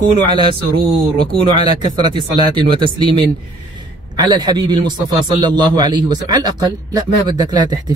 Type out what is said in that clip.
كونوا على سرور وكونوا على كثرة صلاة وتسليم على الحبيب المصطفى صلى الله عليه وسلم. على الأقل لا ما بدك لا تحتفل.